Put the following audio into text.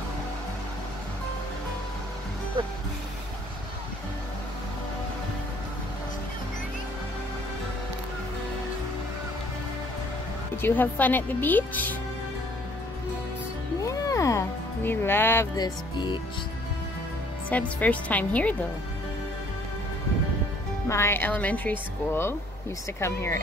Did you have fun at the beach? Yeah, we love this beach. Seb's first time here though. My elementary school used to come here.